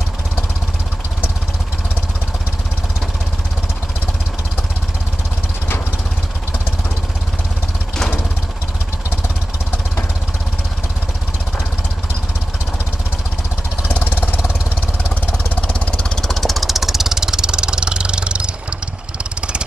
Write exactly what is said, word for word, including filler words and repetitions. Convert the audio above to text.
(no speech)